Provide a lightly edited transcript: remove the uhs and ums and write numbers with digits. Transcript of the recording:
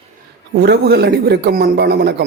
உறவுகள் அனைவருக்கும் அன்பான வணக்கம்.